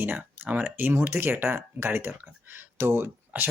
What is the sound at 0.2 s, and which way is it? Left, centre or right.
Speech, right.